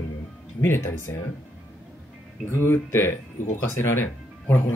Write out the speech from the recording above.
見れたりせん？ぐーって動かせられん。ほらほら。